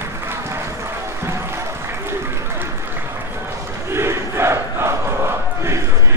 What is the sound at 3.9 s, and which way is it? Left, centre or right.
Crowd, right.